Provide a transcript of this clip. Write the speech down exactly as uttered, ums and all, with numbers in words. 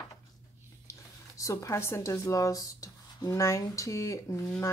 So percentage lost ninety-nine.